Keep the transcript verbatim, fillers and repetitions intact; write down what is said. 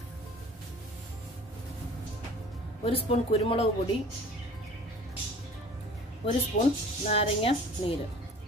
ഒരു സ്പൂൺ കുരുമുളക് പൊടി, ഒരു സ്പൂൺ നാരങ്ങ നീര്.